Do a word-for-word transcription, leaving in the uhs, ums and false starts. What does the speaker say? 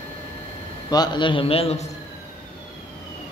Va a tener gemelos.